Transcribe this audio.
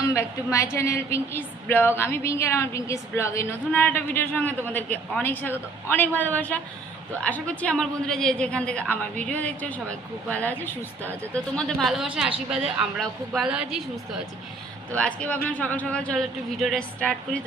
Back to my channel Pinky's blog. আমি পিঙ্কি আর আমার পিঙ্কিস ব্লগে নতুন আর একটা ভিডিওর সঙ্গে তোমাদেরকে অনেক স্বাগত, অনেক ভালোবাসা। তো আশা করছি আমার বন্ধুরা যে যেখান থেকে আমার ভিডিও দেখছো সবাই খুব ভালো আছে, সুস্থ আছে। তো তোমাদের ভালোবাসা আশীর্বাদে আমরাও খুব ভালো আছি, সুস্থ আছি। তো আজকে ভাবলাম সকাল সকাল চলো একটু ভিডিওটা স্টার্ট করি।